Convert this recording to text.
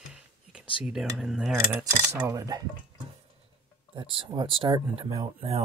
You can see down in there, that's a solid. That's what's starting to melt now.